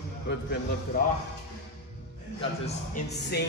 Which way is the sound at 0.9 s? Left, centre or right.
Left.